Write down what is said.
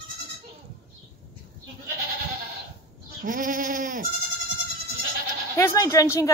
Here's my drenching